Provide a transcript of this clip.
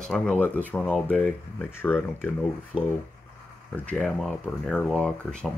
So I'm going to let this run all day and make sure I don't get an overflow or jam up or an airlock or something.